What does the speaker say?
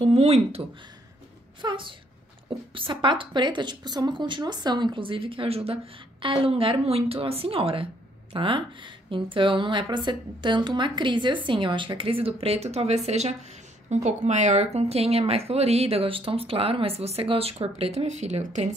Muito fácil. O sapato preto é tipo só uma continuação, inclusive, que ajuda a alongar muito a senhora, tá? Então, não é pra ser tanto uma crise assim. Eu acho que a crise do preto talvez seja um pouco maior com quem é mais colorida, gosta de tons claros, mas se você gosta de cor preta, minha filha, o tênis